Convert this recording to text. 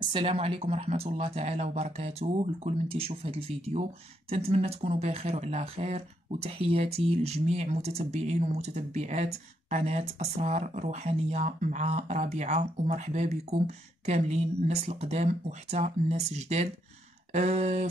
السلام عليكم ورحمة الله تعالى وبركاته. لكل من تيشوف هذا الفيديو تنتمنى تكونوا بخير وعلى خير، وتحياتي لجميع متتبعين ومتتبعات قناة أسرار روحانية مع ربيعة، ومرحبا بكم كاملين، الناس القدام وحتى الناس الجداد.